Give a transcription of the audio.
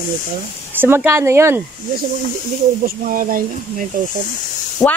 So magkano yon? Hindi ko ubos mga 9,000.